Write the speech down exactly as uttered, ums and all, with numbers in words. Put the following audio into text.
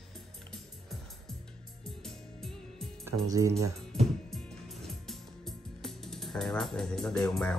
Cân zin nha. Hai bát này thì nó đều màu.